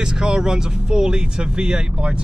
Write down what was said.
This car runs a 4-litre V8 by